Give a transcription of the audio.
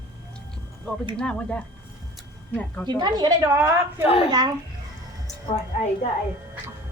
ออกไปกินน้ำก่อนจ้ะ เนี่ย กินข้าวนี่ก็ได้ดอก สิออกไปยัง โอ้ย ไอจ้ะ ไอ